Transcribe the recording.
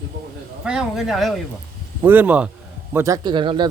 ไฟเฮามื้ออื่นแล้วเร็วอยู่บ่ มื้ออื่นบ่ บ่จักคือกันครับแล้ว